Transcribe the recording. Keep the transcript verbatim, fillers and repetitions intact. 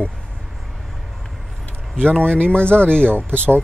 Já não é nem mais areia, ó. O pessoal